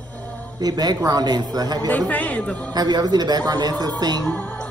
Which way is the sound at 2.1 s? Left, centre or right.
Centre.